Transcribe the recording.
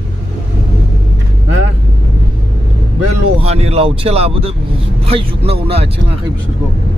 हा बे लहानि लावथिया लाबोदो, बुफायजोबनांगौना आथिं आखाइ बिसोरखौ।